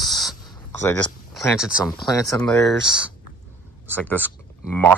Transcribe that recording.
Because I just planted some plants in theirs. It's like this moss.